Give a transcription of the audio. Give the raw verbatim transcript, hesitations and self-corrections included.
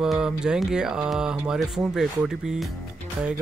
हम जाएंगे, आ, हमारे फ़ोन पे एक O T P आएगा।